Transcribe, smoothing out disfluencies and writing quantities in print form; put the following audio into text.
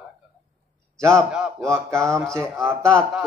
जब वह काम से आता।